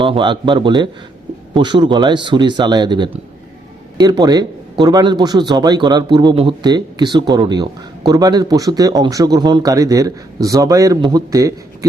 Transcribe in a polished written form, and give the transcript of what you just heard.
আকবার বলে পশুর গলায় ছুরি চালাইয়া দেবেন। এরপরে কোরবানির পশু জবাই করার পূর্ব মুহূর্তে কিছু করণীয়। কোরবানির পশুতে অংশগ্রহণকারীদের জবাইয়ের মুহূর্তে।